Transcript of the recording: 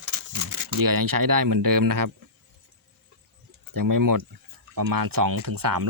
เหยื่อยังใช้ได้เหมือนเดิมนะครับ ยังไม่หมดประมาณ2-3